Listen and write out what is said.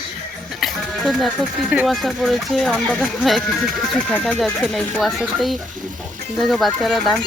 তো দেখো কি কুয়াশা পড়েছে, অন্ধকার হয়ে গেছে, কিছু দেখা যাচ্ছে না এই কুয়াশাতেই। দেখো বাচ্চারা ডান্স।